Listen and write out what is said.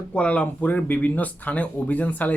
কুয়ালালামপুরের বিভিন্ন স্থানে অভিযান চালিয়েছে।